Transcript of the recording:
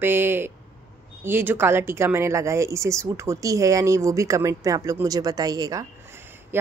पे ये जो काला टीका मैंने लगाया इसे सूट होती है या नहीं, वो भी कमेंट में आप लोग मुझे बताइएगा।